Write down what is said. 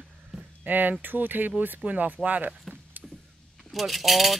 And 2 tablespoons of water. Put all